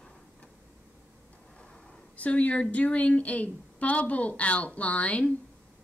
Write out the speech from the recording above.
So you're doing a bubble outline.